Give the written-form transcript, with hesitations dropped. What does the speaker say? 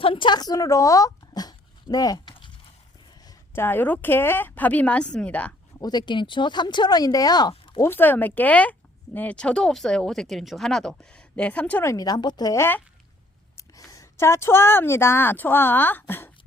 선착순으로. 네. 자, 요렇게 밥이 많습니다. 오색기린초 3,000원인데요. 없어요, 몇 개. 네, 저도 없어요. 오색기린초 하나도. 네, 3,000원입니다. 한 포트에. 자, 초아입니다. 초아.